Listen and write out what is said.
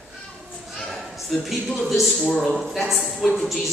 So the people of this world, that's the point that Jesus